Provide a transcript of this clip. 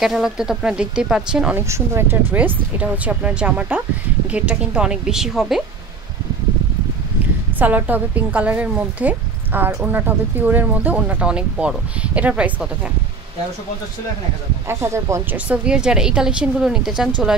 ক্যাটালগটা তো আপনারা দেখতেই পাচ্ছেন, অনেক সুন্দর একটা ড্রেস। এটা হচ্ছে আপনার জামাটা, ঘেরটা কিন্তু অনেক বেশি হবে। সালোয়ারটা হবে পিঙ্ক কালারের মধ্যে, আর ওড়নাটা হবে পিওরের মধ্যে, ওড়নাটা অনেক বড়। এটার প্রাইস কত ভাইয়া? 1350 ছিল, এখন 1050। 1050। সো ভিউয়ার, যারা এই কালেকশনগুলো নিতে চান চলে